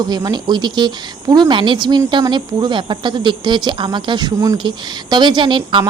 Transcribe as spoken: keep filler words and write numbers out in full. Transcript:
হয়ে মানে ওইদিকে পুরো ম্যানেজমেন্টটা, মানে পুরো ব্যাপারটা তো দেখতে হয়েছে আমাকে আর সুমনকে। তবে জানেন আমার।